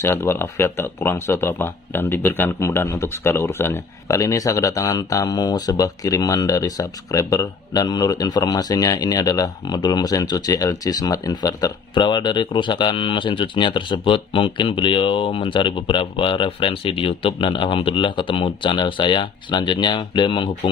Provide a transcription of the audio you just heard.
Sehat walafiat, tak kurang suatu apa, dan diberikan kemudahan untuk segala urusannya. Kali ini saya kedatangan tamu sebuah kiriman dari subscriber, dan menurut informasinya ini adalah modul mesin cuci LG Smart Inverter. Berawal dari kerusakan mesin cucinya tersebut, mungkin beliau mencari beberapa referensi di YouTube dan alhamdulillah ketemu channel saya. Selanjutnya beliau menghubungi